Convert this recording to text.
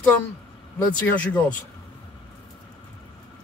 Let's see how she goes.